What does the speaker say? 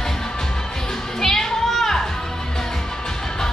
10 more.